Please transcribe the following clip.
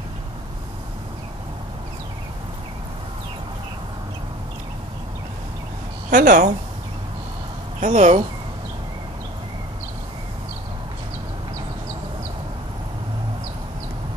Hello. Hello.